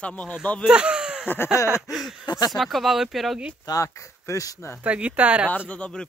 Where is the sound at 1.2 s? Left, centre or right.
Left.